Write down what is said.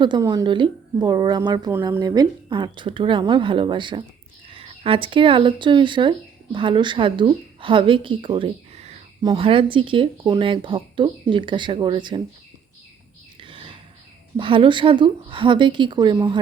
শ্রোতামণ্ডলী, বড়রা আমার প্রণাম নেবেন আর ছোটরা আমার ভালোবাসা। আজকের আলোচ্য বিষয়, ভালো সাধু হবে কি করে? মহারাজজিকে কোনো এক ভক্ত জিজ্ঞাসা করেছেন, ভালো সাধু হবে কি করে?